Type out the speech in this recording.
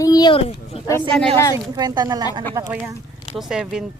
Senior, 50 na lang. 50 na lang. Ano ba, kuya? 270.